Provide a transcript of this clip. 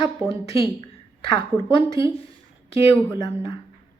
পন্থী, ঠাকুরপন্থী কেউ হলাম না।